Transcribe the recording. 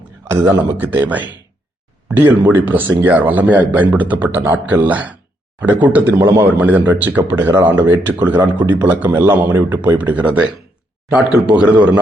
அதுதான் நமக்கு தேவை. டிஎல் மூடி பிரசங்கியார் வல்லமையாய் பயன்படுத்தப்பட்ட நாட்கள்ல அவருடைய கூட்டத்தின் மூலமாக ஒரு மனிதன் ரட்சிக்கப்படுகிறார், ஆண்டவர் ஏற்றுக்கொள்கிறான், குடிப்பழக்கம் எல்லாம் அவனை விட்டு போய்விடுகிறது. நாட்கள் போகிறது. ஒரு